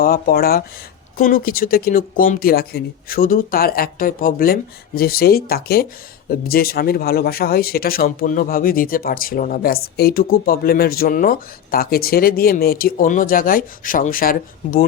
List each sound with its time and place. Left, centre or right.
0.0 s speech: left